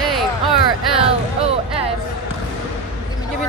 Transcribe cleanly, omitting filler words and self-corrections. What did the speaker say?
Carlos. Give me.